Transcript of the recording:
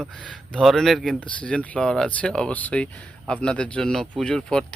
ধরনের কিন্তু season flower আছে। অবশ্যই আপনাদের জন্য পুজোর পর।